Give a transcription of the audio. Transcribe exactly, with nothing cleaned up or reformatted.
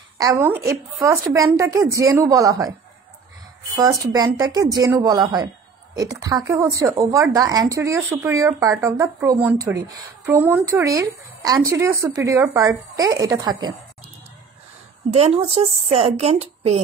এবং এই ফার্স্ট ব্যান্ডটাকে জেনু বলা হয়। ফার্স্ট ব্যান্ডটাকে জেনু বলা হয়। এটা থাকে হচ্ছে over the anterior superior part of the promontory. প্রোমন্টরির anterior superior পার্টে এটা থাকে। দেন হচ্ছে সেকেন্ড।